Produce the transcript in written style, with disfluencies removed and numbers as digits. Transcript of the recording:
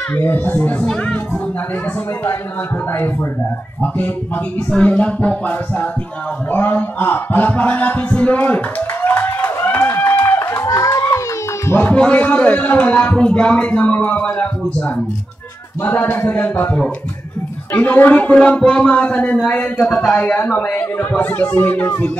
Yes. Asikasuhin yung food natin kasi may time naman po tayo for that. Okay, makikisuyo lang po para sa ating warm up. Palakpakan natin si Lord. Huwag po kayo mag-alala, wala pong gamit na mawawala po dyan. Madadagdagan pa po. Inuulit ko lang po, mga kananayan, katatayan, mamaya nyo na po asikasuhin yung food.